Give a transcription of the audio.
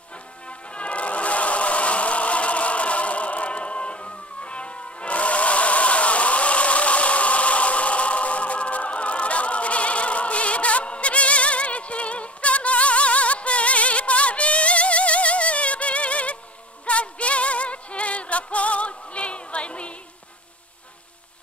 До встречи, до встречи, до нашей победы, до вечера после войны.